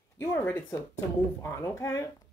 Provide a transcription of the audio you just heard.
You are ready to move on, okay?